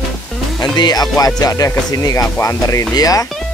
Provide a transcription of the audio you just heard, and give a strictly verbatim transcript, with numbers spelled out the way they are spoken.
Nanti aku ajak deh ke sini, aku anterin ya.